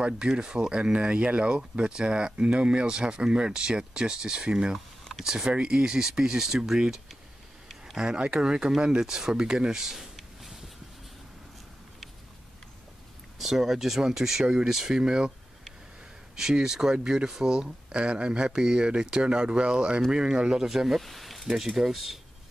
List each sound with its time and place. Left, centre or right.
0.3 s speech: centre
4.7 s a sound: centre
5.2 s speech: centre
7.8 s a sound: centre
8.2 s speech: centre
13.4 s speech: centre
16.3 s speech: centre